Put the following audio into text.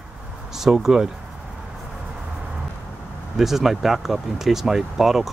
So good. This is my backup in case my bottle